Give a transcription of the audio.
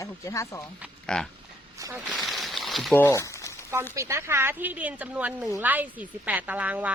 6752 อ่ะ คุณโป ก่อนปิดนะคะที่ดินจำนวน1ไร่48 ตารางวา